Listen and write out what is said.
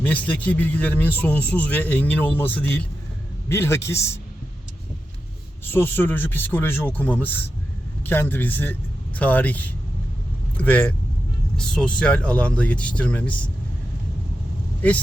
Mesleki bilgilerimin sonsuz ve engin olması değil, bilhakis sosyoloji, psikoloji okumamız, kendimizi tarih ve sosyal alanda yetiştirmemiz.